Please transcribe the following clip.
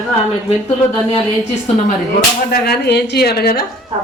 ఆమెకు మెంతులు ధనియాలు ఏం చేస్తున్నా మరి గొడవ పడ్డా కానీ ఏం చేయాలి కదా.